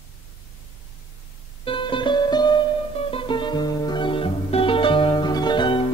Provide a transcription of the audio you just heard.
(no speech)